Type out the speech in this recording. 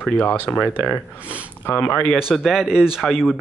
Pretty awesome right there. All right, you guys, so that is how you would